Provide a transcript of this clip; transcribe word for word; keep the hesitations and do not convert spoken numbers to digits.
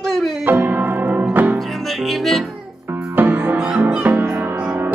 Baby, in the evening.